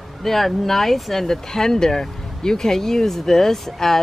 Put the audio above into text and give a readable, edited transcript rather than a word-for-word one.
They are nice and tender. You can use this as